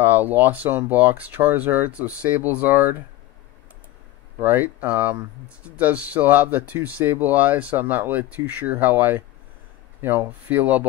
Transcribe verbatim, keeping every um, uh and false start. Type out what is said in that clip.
Uh, Lost Zone box, Charizard, so Sablezard, right? Um, it does still have the two Sableye, so I'm not really too sure how I, you know, feel about.